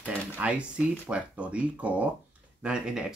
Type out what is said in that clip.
10 IC Puerto Rico na ine.